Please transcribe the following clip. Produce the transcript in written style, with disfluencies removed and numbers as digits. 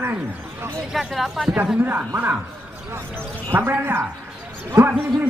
Ini? 38. 39 mana? Sampean ya? Coba sini sini.